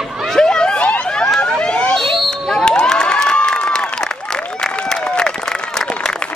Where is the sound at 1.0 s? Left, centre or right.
Centre.